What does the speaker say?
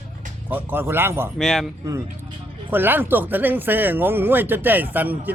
ขอคนล่างบ่ แม่น คนล่างตกตะลึงเซองงงวยจนใจสั่นคิด